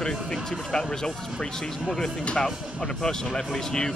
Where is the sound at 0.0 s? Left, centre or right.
Centre.